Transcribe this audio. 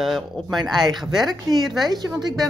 op mijn eigen werk neer, weet je. Want ik ben